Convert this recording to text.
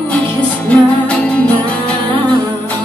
Kissed my mouth.